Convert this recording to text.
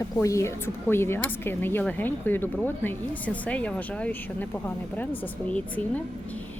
Такої цупкої в'язки, не є легенькою, добротною. І Sinsay, я вважаю, що непоганий бренд за свої ціни.